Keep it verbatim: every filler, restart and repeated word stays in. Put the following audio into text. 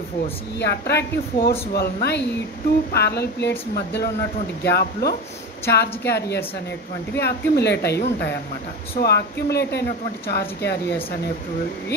Force. ఈ attractive force వలన ఈ two parallel plates మధ్యలో ఉన్నటువంటి గ్యాప్లో చార్జ్ క్యారియర్స్ అనేటువంటివి అక్యుములేట్ అయ్యి ఉంటాయి అన్నమాట. సో అక్యుములేట్ అయినటువంటి చార్జ్ క్యారియర్స్ అనేటివి.